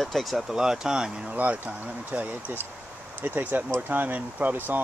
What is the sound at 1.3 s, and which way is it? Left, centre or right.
Speech, right.